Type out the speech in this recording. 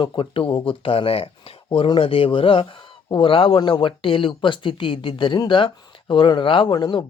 ಕೊಟ್ಟು ಹೋಗುತ್ತಾನೆ. ವರುಣದೇವರ ರಾವಣ ಹೊಟ್ಟೆಯಲ್ಲಿ ಉಪಸ್ಥಿತಿ ಇದ್ದಿದ್ದರಿಂದ ರಾವಣನು.